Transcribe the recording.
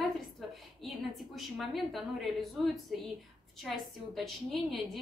И на текущий момент оно реализуется, и в части уточнения.